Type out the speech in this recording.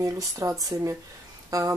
иллюстрациями.